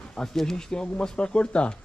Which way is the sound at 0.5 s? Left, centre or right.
Centre.